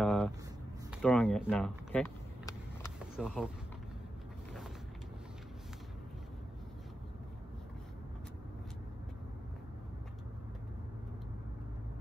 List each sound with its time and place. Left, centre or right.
0.0 s a sound: centre
1.0 s vehicle: centre
3.2 s speech: centre